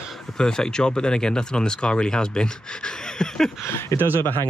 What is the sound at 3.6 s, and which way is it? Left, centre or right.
Speech, left.